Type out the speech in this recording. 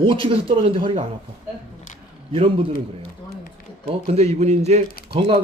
5층에서 떨어졌는데 허리가 안 아파. 이런 분들은 그래요. 근데 이분이 이제 건강.